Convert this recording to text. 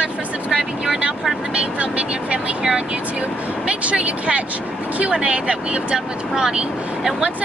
Much for subscribing. You are now part of the Mayville Minion family here on YouTube. Make sure you catch the Q&A that we have done with Ronnie. And once